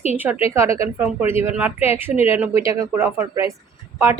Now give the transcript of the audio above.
Screenshot রেখে order confirm করে দিবেন। মাত্র 199 টাকা করে offer price. Party.